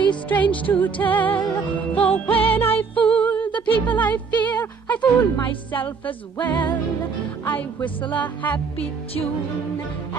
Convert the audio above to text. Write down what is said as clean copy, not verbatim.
Strange to tell, for when I fool the people I fear, I fool myself as well. I whistle a happy tune.